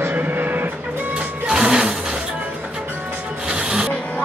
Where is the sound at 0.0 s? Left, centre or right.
Right.